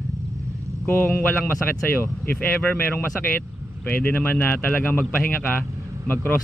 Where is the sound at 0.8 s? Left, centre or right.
Left.